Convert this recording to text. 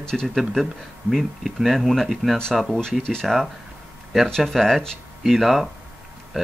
تتذبذب من 2، هنا 2 ساتوشي 9، ارتفعت إلى.